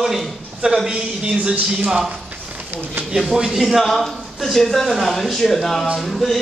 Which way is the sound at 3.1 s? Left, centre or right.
Centre.